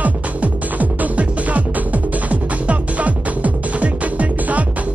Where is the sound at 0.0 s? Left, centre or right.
Right.